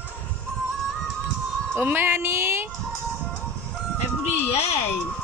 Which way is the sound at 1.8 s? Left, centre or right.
Right.